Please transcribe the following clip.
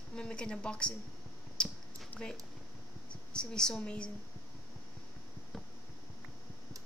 I'm gonna make an unboxing of it. It's gonna be so amazing.